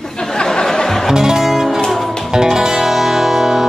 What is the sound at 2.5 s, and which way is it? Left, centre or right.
Music, centre.